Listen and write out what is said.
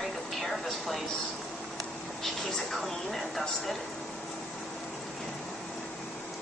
Good care of this place. She keeps it clean and dusted.